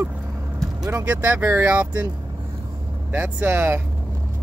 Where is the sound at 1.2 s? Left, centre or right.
Right.